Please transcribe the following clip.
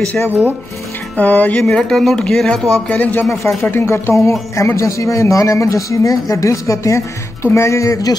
है वो ये मेरा turn out gear है। तो आप कह लें जब मैं फायर फाइटिंग करता हूँ एमरजेंसी में या नॉन एमरजेंसी में या ड्रिल्स करते हैं तो मैं ये एक जो